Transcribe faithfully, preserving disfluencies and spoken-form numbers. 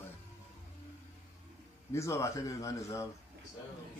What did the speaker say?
Nizwa kahle ke, ngane zami.